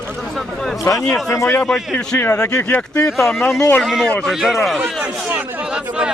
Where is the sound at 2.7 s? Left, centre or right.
Left.